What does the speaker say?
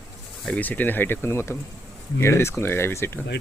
IV set hitech ఉంది మొత్తం. ఏడ తీసుకుందాం ఇది ఐవీ సెట్?